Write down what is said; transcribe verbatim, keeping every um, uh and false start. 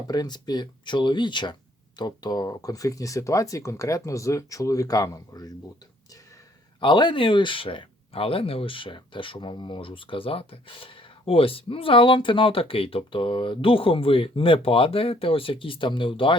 В принципі, чоловіча. Тобто конфліктні ситуації конкретно з чоловіками можуть бути. Але не лише. Але не лише те, що можу сказати. Ось, ну, загалом фінал такий. Тобто, духом ви не падаєте, ось якісь там невдачі.